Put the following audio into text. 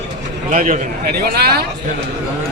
ఇలా చూడండి.